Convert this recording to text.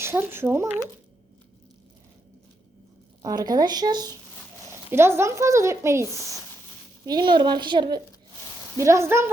Arkadaşlar, bir şey olmadı. Arkadaşlar, birazdan fazla dökmeliyiz. Bilmiyorum arkadaşlar. Birazdan.